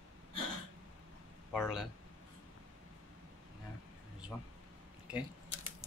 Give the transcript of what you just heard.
Parallel. Yeah, here's one. Okay.